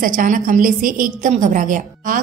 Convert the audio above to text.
अचानक हमले से एकदम घबरा गया।